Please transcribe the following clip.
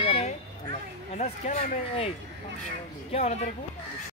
क्या है? अनस। क्या नाम है? ए, क्या होना तेरे को?